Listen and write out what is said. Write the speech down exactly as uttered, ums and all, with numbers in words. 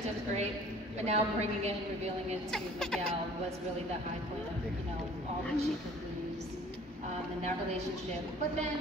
Great, but now bringing it and revealing it to Miguel was really the high point of, you know, all that she could lose um, in that relationship. But then.